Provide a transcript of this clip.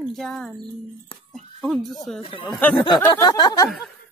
Jani.